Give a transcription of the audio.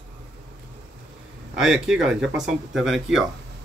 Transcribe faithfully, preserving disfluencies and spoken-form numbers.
Aí aqui, galera, a gente vai passar um, tá vendo aqui, ó?